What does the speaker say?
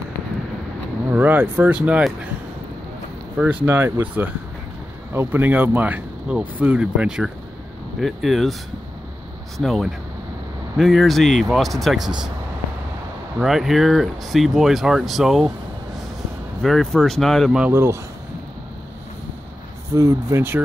All right, first night. First night with the opening of my little food adventure. It is snowing. New Year's Eve, Austin, Texas. Right here at CBoy's Heart and Soul. Very first night of my little food venture.